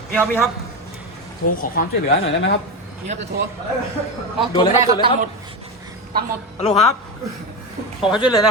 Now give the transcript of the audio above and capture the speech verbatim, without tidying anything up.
พี่ครับพี่ครับ โทรขอความช่วยเหลือหน่อยได้ไหมครับ นี่ครับจะโทรอ๋อโทรไม่ได้ครับตังค์หมด ตังค์หมด ฮัลโหลครับ ขอความช่วยเหลือหน่อย